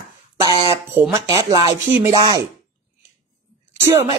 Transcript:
แต่ผมมา add ไลน์พี่ไม่ได้ เชื่อไหม